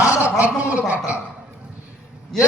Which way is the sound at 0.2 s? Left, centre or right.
Right.